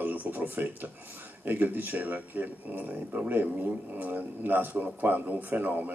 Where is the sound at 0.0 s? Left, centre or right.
Right.